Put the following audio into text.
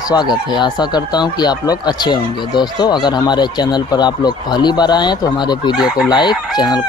स्वागत है। आशा करता हूं कि आप लोग अच्छे होंगे। दोस्तों, अगर हमारे चैनल पर आप लोग पहली बार आए हैं तो हमारे वीडियो को लाइक, चैनल।